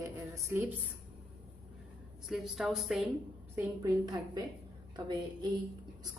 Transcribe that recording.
স্লিভসটাও same same print থাকবে, তবে এই।